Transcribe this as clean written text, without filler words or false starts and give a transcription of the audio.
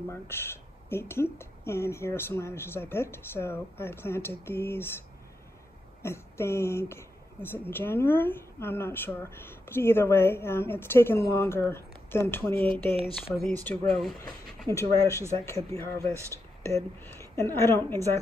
March 18th, and here are some radishes I picked. So I planted these, I think, was it in January? I'm not sure. But either way, it's taken longer than 28 days for these to grow into radishes that could be harvested. And I don't exactly